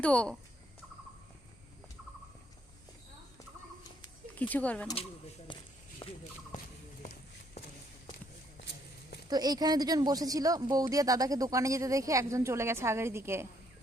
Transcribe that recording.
তো কিছু করবে না। তো এইখানে দুজন বসেছিল, বৌদি আর দাদাকে দোকানে যেতে দেখে একজন চলে গেছে আগের দিকে।